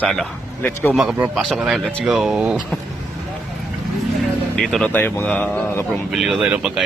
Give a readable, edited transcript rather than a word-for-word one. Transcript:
Kalsada. Let's go, mga kabro, pasok na tayo. Let's go. Dito na tayo, mga kabro, bili na tayo ng pagkain.